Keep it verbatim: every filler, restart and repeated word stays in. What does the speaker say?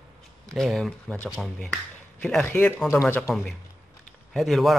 لا يهم ما تقوم به. في الأخير انظر ما تقوم به. هذه الورقة.